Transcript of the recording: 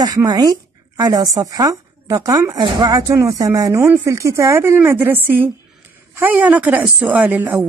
معي على صفحة رقم 84 في الكتاب المدرسي. هيا نقرأ السؤال الأول.